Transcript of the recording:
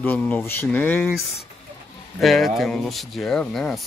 Do Ano Novo Chinês. É, tem um Lucidier, né?